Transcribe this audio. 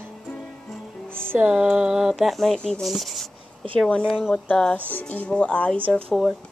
So that might be one. If you're wondering what the evil eyes are for.